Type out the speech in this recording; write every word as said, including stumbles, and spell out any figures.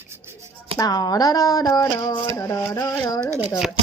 ต่อดอดอดอดอดอดอดอดอดอดอ